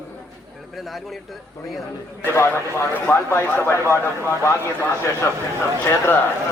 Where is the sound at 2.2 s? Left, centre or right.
Left.